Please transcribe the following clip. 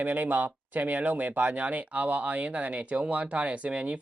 ချန်ပီယံလိဂ်မှာချန်ပီယံလုပ်မယ်ဘာညာနဲ့အာဝါအာရင်တန်တန်နဲ့ကျုံဝါထားတဲ့စင်မြန်ကြီး။